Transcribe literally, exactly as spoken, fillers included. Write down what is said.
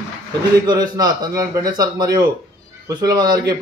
పెద్ద దిక్కు వేసిన తండ్రులను పెండే సార్ మరియు పుష్పలమ్మ గారికి.